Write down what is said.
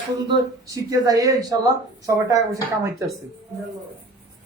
পর্যন্ত শিখে যাইয়ে ইনশাল্লাহ সবাই টাকা পয়সা কামাইতে আসছে।